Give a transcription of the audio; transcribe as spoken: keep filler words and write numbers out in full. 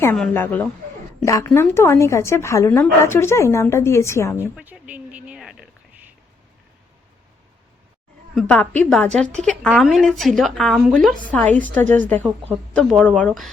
কেমন লাগলো। ডাকনাম তো অনেক আছে, ভালো নাম প্রাচুর্য, এই নামটা দিয়েছি আমি। বাপি বাজার থেকে আম এনেছিল, আমগুলোর সাইজটা জাস্ট দেখো কত বড় বড়।